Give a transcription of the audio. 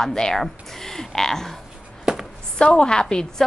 There. So happy, so